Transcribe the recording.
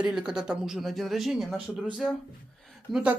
Когда-то мужу на день рождения наши друзья. Ну так.